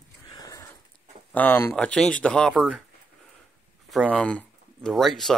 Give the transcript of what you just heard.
I changed the hopper from the right side.